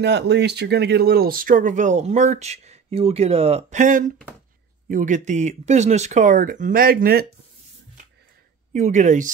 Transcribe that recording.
Not least, you're going to get a little Struggleville merch. You will get a pen. You will get the business card magnet. You will get a